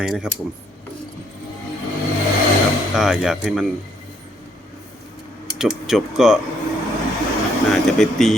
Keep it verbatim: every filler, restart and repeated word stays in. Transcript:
นะครับผม ครับถ้าอยากให้มัน จบจบก็ น่าจะไปตี